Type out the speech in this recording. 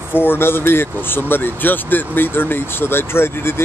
for another vehicle. Somebody just didn't meet their needs, so they traded it